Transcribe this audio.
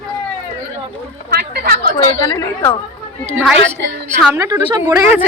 এখানে নেই তো ভাই, সামনে টোটো সব ভরে গেছে।